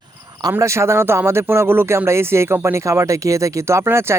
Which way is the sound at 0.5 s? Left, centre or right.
Right.